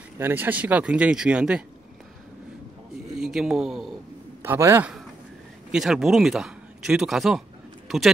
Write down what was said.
이 안에 샤시가 굉장히 중요한데 이게 뭐 봐봐야 이게 잘 모릅니다. 저희도 가서.